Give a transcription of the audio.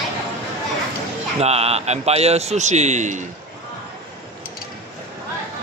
那 Empire Sushi。